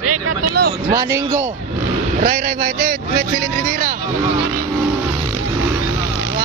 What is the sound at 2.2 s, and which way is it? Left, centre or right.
Speech, right.